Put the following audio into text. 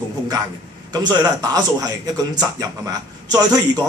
共空間嘅。咁所以咧，打掃係一種責任，係咪啊？再推而廣。